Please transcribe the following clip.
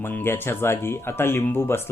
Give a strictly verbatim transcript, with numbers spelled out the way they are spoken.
मंग्याच्या जागी आता लिंबू बसला.